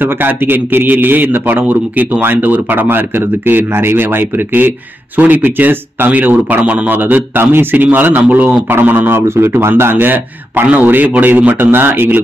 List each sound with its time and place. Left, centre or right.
0.0 s a man's voice: right
9.3 s a man's voice: right